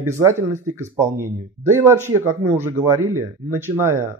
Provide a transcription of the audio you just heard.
Обязательности к исполнению. Да и вообще, как мы уже говорили, начиная